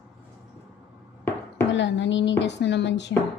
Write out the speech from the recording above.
Wala, naninigas na naman siya.